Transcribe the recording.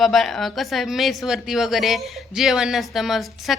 बाबा कसं मेसवरती वगैरे जेवण नसतं, मग.